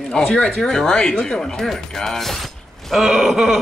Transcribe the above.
Oh, to your right, to your right. You're right, dude. You looked at one, to your right. Oh my god. Oh.